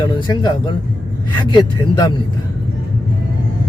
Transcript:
생각을 하게 된답니다.